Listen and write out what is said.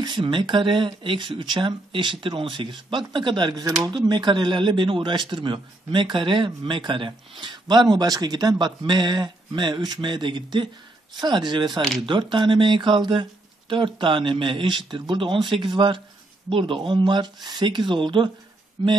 Eksi m kare eksi 3m eşittir 18. Bak ne kadar güzel oldu. M karelerle beni uğraştırmıyor. M kare, m kare. Var mı başka giden? Bak m, m, 3m de gitti. Sadece ve sadece 4 tane m kaldı. 4 tane m eşittir. Burada 18 var. Burada 10 var. 8 oldu. M.